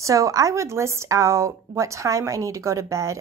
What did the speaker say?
So I would list out what time I need to go to bed.